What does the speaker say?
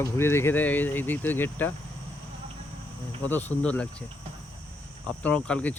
ঘুরে দেখে দেয় এই দিক থেকে গেটটা কত সুন্দর লাগছে। আপনারাও কালকে।